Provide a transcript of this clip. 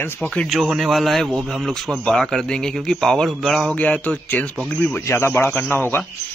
Chain Sprocket जो होने वाला है वो भी हम लोग उसको बड़ा कर देंगे, क्योंकि पावर बड़ा हो गया है तो चेन स्प्रॉकेट भी ज़्यादा बड़ा करना होगा।